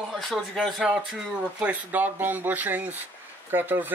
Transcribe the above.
I showed you guys how to replace the dogbone bushings. Got those